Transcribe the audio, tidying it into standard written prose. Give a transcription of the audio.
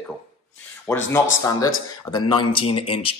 What is not standard are the 19-inch